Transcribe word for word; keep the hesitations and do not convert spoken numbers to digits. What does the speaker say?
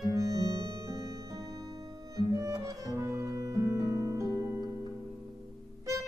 (no speech)